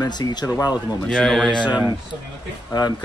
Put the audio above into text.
Each other well at the moment. You know, it's,